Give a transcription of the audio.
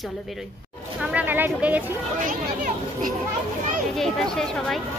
চলো বেরোই। আমরা মেলায় ঢুকে গেছি। এই যে এই পাশে সবাই।